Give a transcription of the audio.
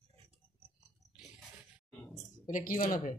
এটা কি বানাবে?